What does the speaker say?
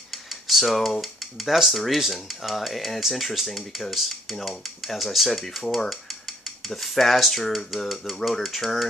So that's the reason, and it's interesting because, you know, as I said before, the faster the rotor turns,